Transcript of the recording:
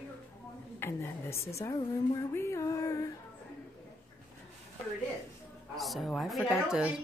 And then this is our room where we are. So I forgot to